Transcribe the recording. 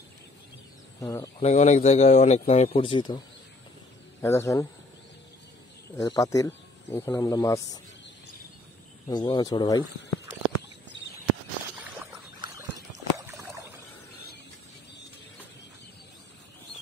অনেক অনেক জায়গায় অনেক নামে পরিচিত। দেখেন পাতিল, এখানে আমরা মাছ ছোট ভাই।